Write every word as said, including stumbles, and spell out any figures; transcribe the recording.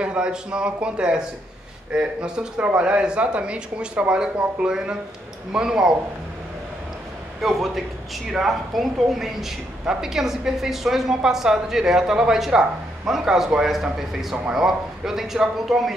Verdade, isso não acontece. É, nós temos que trabalhar exatamente como a gente trabalha com a plana manual. Eu vou ter que tirar pontualmente, tá? Pequenas imperfeições, uma passada direta ela vai tirar. Mas no caso igual essa tem uma imperfeição maior, eu tenho que tirar pontualmente.